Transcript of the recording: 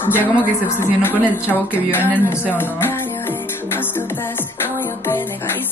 Ya como que se obsesionó con el chavo que vio en el museo, ¿no?